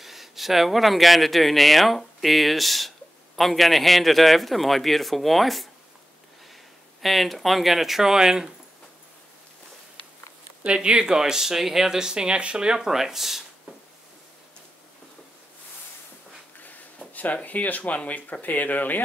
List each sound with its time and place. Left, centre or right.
0.0 s a man's voice: centre
7.0 s a man's voice: centre
10.6 s speech: right; by 13.7 s centre
16.5 s a sound: left
17.1 s speech: left